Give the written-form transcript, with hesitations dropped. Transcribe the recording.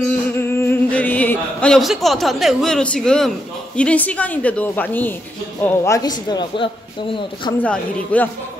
분들이 많이 없을 것 같았는데 의외로 지금 이른 시간인데도 많이 와 계시더라고요. 너무너무 감사한 일이고요.